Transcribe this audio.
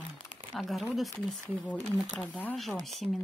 огорода для своего и на продажу семена.